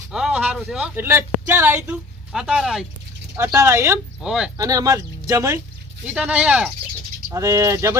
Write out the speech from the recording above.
હા, સારું છે હો. એટલે ચાર આવી તું? અત્યારે આઈ. અત્યારે આવી એમ? હોય. અને અમાર જમાઈ? ઈ તો નહીં આયા. અરે જમાઈ.